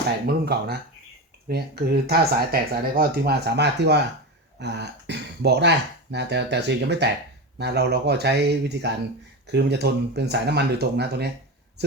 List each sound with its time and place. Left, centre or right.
0.3 s speech: right